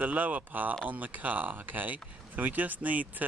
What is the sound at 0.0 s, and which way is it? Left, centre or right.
Speech, right.